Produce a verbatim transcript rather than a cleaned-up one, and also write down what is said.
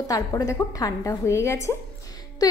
তারপরে দেখো ঠান্ডা হয়ে গেছে। তো।